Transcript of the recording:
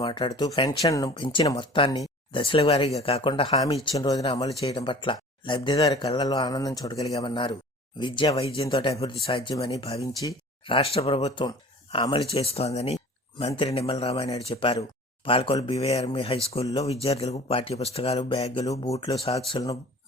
మాట్లాడుతూ పెన్షన్ను పెంచిన మొత్తాన్ని దశల వారీగా కాకుండా హామీ ఇచ్చిన రోజున అమలు చేయడం పట్ల లబ్ధిదారు కళ్లలో ఆనందం చూడగలిగామన్నారు. విద్య, వైద్యంతో అభివృద్ధి సాధ్యమని భావించి రాష్ట్ర ప్రభుత్వం అమలు చేస్తోందని మంత్రి నిమ్మల రామానాయుడు చెప్పారు. పాలకొల్లు బీవైఆర్ఎం హైస్కూల్లో విద్యార్థులకు పాఠ్యపుస్తకాలు, బ్యాగులు, బూట్లు, సాక్సులను.